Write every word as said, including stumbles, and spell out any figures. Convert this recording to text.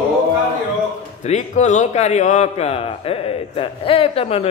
Carioca. Tricolor Carioca. Eita, eita, mano.